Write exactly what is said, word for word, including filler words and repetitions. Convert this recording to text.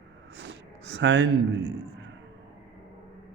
Sine B.